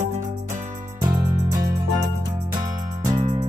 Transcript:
(no speech)